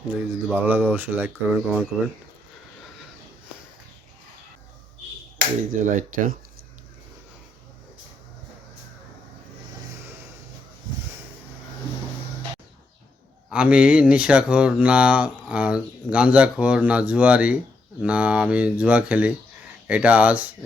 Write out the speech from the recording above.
যদি ভালো লাগে অবশ্যই লাইক করবেন, কমেন্ট করবেন। এই যে লাইটটা, আমি নেশাখোর না, গাঁজাখোর না, জুয়ারি না, আমি জুয়া খেলি। এটা আজ।